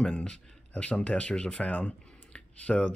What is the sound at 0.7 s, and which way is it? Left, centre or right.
Speech, left.